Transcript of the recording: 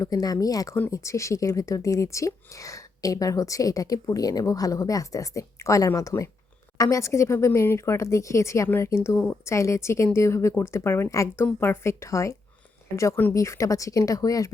ওকে নামিয়ে এখন ইচ্ছে শিকের ভেতর দিয়ে দিচ্ছি। এবার হচ্ছে এটাকে পুড়িয়ে নেব ভালোভাবে আস্তে আস্তে কয়লার মাধ্যমে। আমি আজকে যেভাবে ম্যারিনেট করাটা দেখিয়েছি, আপনারা কিন্তু চাইলে চিকেন দিয়ে ওইভাবে করতে পারবেন, একদম পারফেক্ট হয়। যখন বিফটা বা চিকেনটা হয়ে আসবে।